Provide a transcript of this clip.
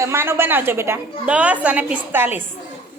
માનો બનાવજો બેટા. 10 અને 45.